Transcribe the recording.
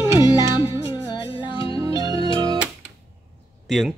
Làm vừa lòng. Tiếng.